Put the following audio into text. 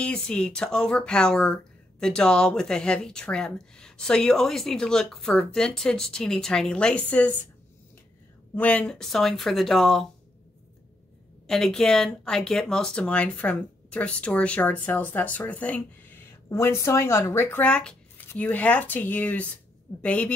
Easy to overpower the doll with a heavy trim. So you always need to look for vintage teeny tiny laces when sewing for the doll. And again, I get most of mine from thrift stores, yard sales, that sort of thing. When sewing on rickrack, you have to use baby